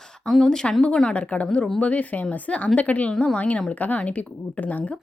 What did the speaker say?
அங்கே வந்து சண்முக நாடார் கடை வந்து ரொம்பவே ஃபேமஸ்ஸு. அந்த கடையில தான் வாங்கி நம்மளுக்காக அனுப்பி விட்டுருந்தாங்க.